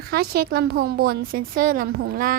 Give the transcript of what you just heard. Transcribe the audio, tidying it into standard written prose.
ค่าเช็คลำโพงบน เซ็นเซอร์ลำโพงล่าง